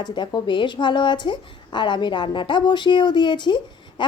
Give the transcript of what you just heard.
দেখো বেশ ভালো আছে। আর আমি রান্নাটা বসিয়েও দিয়েছি।